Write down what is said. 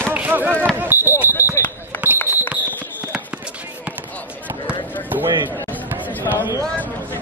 Dwayne.